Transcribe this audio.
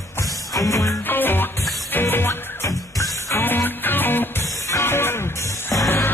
(no speech)